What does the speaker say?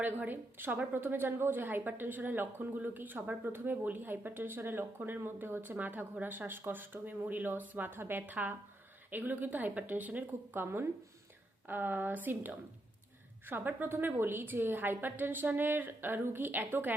ঘরে। সবার প্রথমে জানবো যে হাইপারটেনশনের লক্ষণগুলো কি। সবার প্রথমে বলি, হাইপারটেনশনের লক্ষণের মধ্যে হচ্ছে মাথা ঘোরা, শ্বাসকষ্ট, মেমোরি লস, মাথা ব্যথা, এগুলো কিন্তু হাইপারটেনশনের খুব কমন সিমটম। সবার প্রথমে বলি যে হাইপারটেনশনের রুগী এত কেন